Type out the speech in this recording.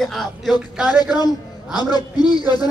यो कार्यक्रम हाम्रो प्री योजना।